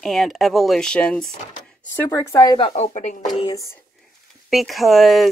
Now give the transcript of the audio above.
and Evolutions. Super excited about opening these because